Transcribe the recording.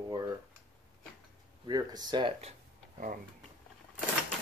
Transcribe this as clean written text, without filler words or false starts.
Your rear cassette.